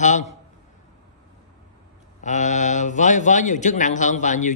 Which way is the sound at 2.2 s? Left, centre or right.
Left.